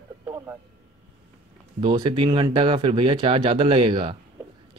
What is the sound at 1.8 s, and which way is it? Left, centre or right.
Speech, centre.